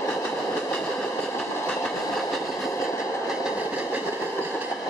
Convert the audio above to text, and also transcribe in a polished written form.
(no speech)